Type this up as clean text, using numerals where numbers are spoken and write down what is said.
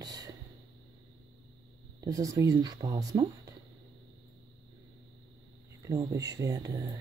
Dass es riesen Spaß macht. Ich glaube, ich werde